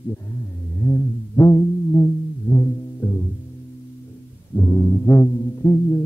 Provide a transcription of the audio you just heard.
I have been a surgeon to.